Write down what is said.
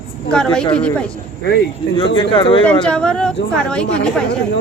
कारवाई केली पाहिजे. योग्य कारवाई. त्यांच्यावर कारवाई केली पाहिजे.